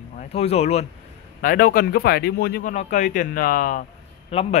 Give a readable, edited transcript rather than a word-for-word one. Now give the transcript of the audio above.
Đấy, thôi rồi luôn. Đấy, đâu cần cứ phải đi mua những con loa cây tiền 5-7.